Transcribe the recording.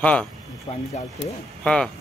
हाँ। पानी डालते हैं। हाँ।